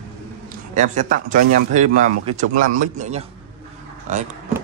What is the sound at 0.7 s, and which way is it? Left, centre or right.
A man's voice, right.